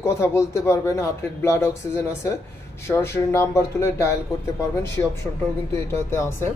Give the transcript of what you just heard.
কথা বলতে পারবেন, heart rate, blood oxygen আছে, সরাসরি নাম্বার তুলে ডায়াল করতে পারবেন, সেই অপশনটাও কিন্তু এটাতে আছে।